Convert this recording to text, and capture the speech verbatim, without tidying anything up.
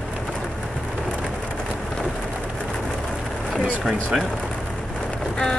Can the screen see it? Um,